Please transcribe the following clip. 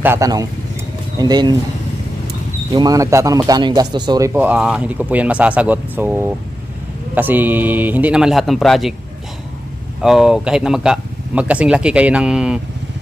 Nagtatanong. And then yung mga nagtatanong magkano yung gastos, sorry po, hindi ko po yan masasagot. So kasi hindi naman lahat ng project o kahit na magkasing laki kayo ng